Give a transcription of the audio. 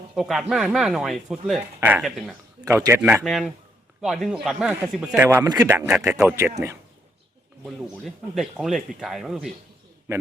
โอกาสมาหน่อยสุดเลย เจ็ดหนึ่งนะ 97นะ แมน100โอกาสมาแค่10% แต่ว่ามันคือดังคักแต่97เนี่ย บนหลูนี่มันเด็กของเลขปีกไก่มั้งลูกพี่ แม่น